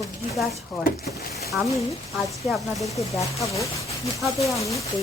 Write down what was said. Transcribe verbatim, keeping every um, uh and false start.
সবজি গাছ হয়। আমি আজকে আপনাদেরকে দেখাবো কিভাবে আমি এই।